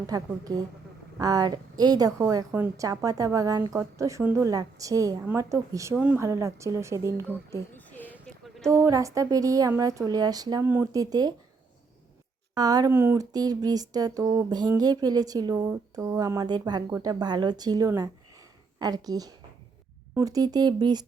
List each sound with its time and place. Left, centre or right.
0.1 s a woman's voice: centre
7.3 s a sound: centre
8.6 s a woman's voice: centre
12.5 s a woman's voice: centre